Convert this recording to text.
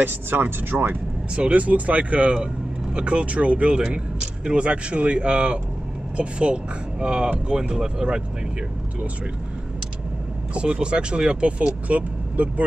Best time to drive. So this looks like a cultural building. It was actually a pop folk. Go in the left, right lane here to go straight. So it was actually a pop folk club that burned.